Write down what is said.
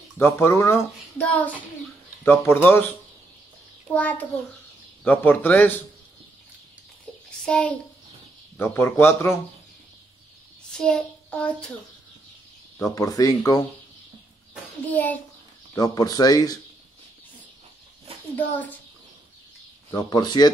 2 por 1. 2. 2 por 2. 4. 2 por 3. 6. 2 por 4. 7, 8. 2 por 5. 10. 2 por 6. 2. 2 por 7.